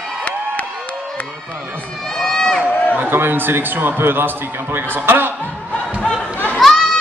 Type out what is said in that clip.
On a quand même une sélection un peu drastique, hein, pour les garçons. Alors.